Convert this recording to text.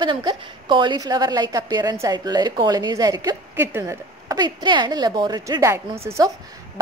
അപ്പോൾ നമുക്ക് cauliflower like appearance ആയിട്ടുള്ള ഒരു കോളനീസ് ആയിരിക്കും കിട്ടുന്നത്. അപ്പോൾ ഇത്രയാണ് laboratory diagnosis of.